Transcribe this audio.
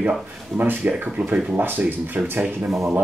We managed to get a couple of people last season through taking them on a loan.